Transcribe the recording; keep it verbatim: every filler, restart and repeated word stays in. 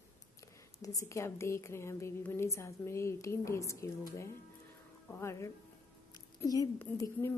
जैसे कि आप देख रहे हैं, बेबी बनीज आज मेरे एटीन डेज़ के हो गए और ये दिखने में।